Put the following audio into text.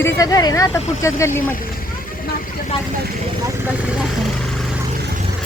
दीदीचं घर आहे ना आता पुढच्याच गल्लीमध्ये. मागच्या बाजूला.